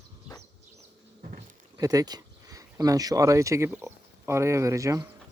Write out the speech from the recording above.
Petek. Hemen şu arayı çekip araya vereceğim.